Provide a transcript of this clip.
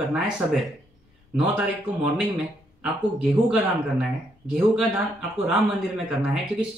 करना है सबेर। 9 तारीख को मॉर्निंग में आपको गेहूं का दान करना है। गेहूं का दान आपको राम मंदिर में करना है, क्योंकि।